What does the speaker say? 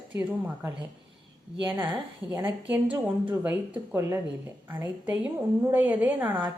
திருமகளே என எனக்கென்று ஒன்று வைத்து கொள்ளவில்லை. அனைத்தையும் உன்னுடையதே நான்.